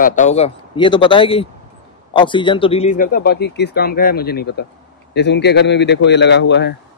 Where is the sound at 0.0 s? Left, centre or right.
Left.